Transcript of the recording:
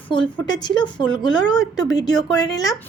ফুল ফুটেছিল, ফুলগুলোরও একটু ভিডিও করে নিলাম।